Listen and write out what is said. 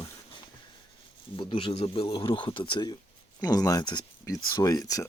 Бо дуже забило грохота цею. Ну, знаєте, з-під сої ця.